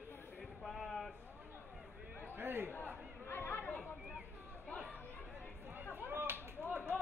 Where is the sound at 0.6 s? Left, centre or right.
Centre.